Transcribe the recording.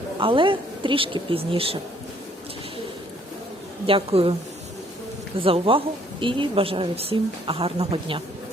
Але трішки пізніше. Дякую за увагу і бажаю всім гарного дня.